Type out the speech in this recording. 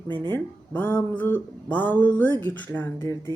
Bağlılığı güçlendirdiği.